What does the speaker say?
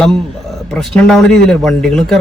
പ്രശ്നം ഉണ്ടാവുന്ന രീതിയിൽ വണ്ടികളൊക്കെ.